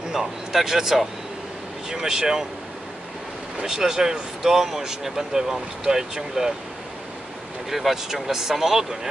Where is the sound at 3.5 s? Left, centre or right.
Centre.